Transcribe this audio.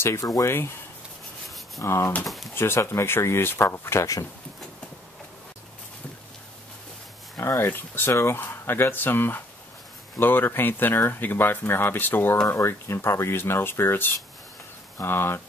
Saferway. Just have to make sure you use proper protection. Alright, so I got some low odor paint thinner you can buy from your hobby store, or you can probably use mineral spirits.